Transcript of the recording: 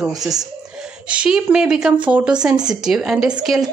Sheep may become photosensitive and a skeletal